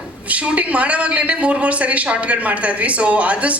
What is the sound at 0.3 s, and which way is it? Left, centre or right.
A woman's voice, right.